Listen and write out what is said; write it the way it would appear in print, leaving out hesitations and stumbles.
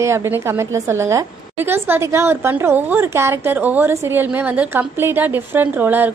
அப்படின்னு கமெண்ட்ல சொல்லுங்க. Because பார்த்தீங்கன்னா அவர் பண்ணுற ஒவ்வொரு கேரக்டர் ஒவ்வொரு சீரியலுமே வந்து கம்ப்ளீட்டாக டிஃப்ரெண்ட் ரோலாக இருக்கும்.